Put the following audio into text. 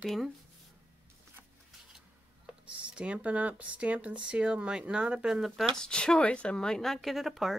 Stampin' Up! Stampin' Seal might not have been the best choice. I might not get it apart.